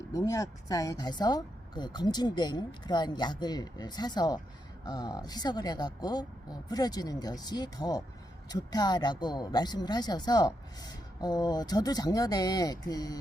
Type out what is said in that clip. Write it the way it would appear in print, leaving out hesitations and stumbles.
농약사에 가서 그 검증된 그러한 약을 사서 희석을 해갖고 뿌려주는 것이 더 좋다라고 말씀을 하셔서 저도 작년에 그